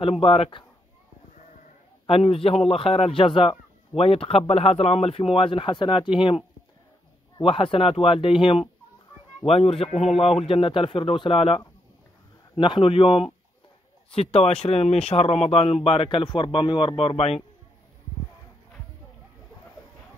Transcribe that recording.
المبارك، أن يجزيهم الله خير الجزاء، وأن يتقبل هذا العمل في موازين حسناتهم وحسنات والديهم، وأن يرزقهم الله الجنة الفردوس الأعلى. نحن اليوم 26 من شهر رمضان المبارك 1444.